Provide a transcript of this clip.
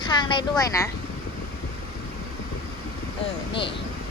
ข้างได้ด้วยนะ เออ นี่